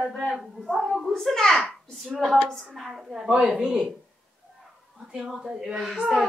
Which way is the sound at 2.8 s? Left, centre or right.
Centre.